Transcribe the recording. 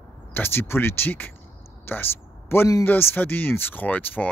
Dass die Politik das Bundesverdienstkreuz